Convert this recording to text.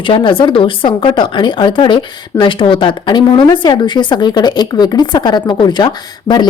नजरदोष, संकट आणि अडथळे नष्ट होतात आणि म्हणूनच या दिवशी सगळीकडे एक वेगळीच सकारात्मक ऊर्जा भरली.